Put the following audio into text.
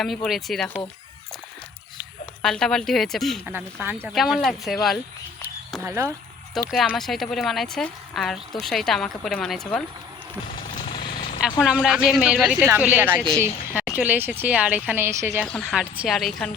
আমি পরেছি, দেখো পাল্টা পাল্টি হয়েছে। আর আমি পান। কেমন লাগছে বল? ভালো। তোকে আমার শাড়িটা পরে মানাইছে আর তোর শাড়িটা আমাকে পরে মানাইছে, বল। এখন আমরা যে মেয়ের বাড়িতে চলে এসেছি, হ্যাঁ চলে এসেছি। আর এখানে এসে যে এখন হাঁটছি, আর এখান।